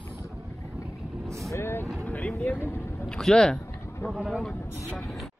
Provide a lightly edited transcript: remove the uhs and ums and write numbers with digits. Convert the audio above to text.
کجایه؟